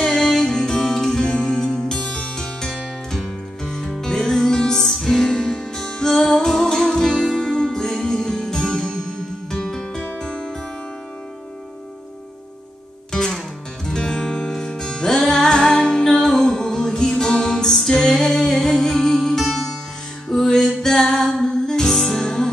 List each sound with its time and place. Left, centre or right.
0.0 s music: centre
13.1 s music: centre
20.4 s music: centre